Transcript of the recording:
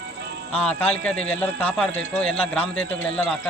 ಆ ಕಾಳಿಕಾದೇವಿ ಎಲ್ಲರೂ ಕಾಪಾಡಬೇಕು. ಎಲ್ಲ ಗ್ರಾಮ ದೇವತೆಗಳೆಲ್ಲರೂ.